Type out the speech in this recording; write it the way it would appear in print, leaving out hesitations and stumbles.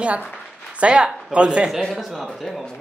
Lihat. Saya kalau saya kita suka nggak percaya ngomong.